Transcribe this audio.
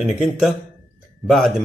انك انت بعد.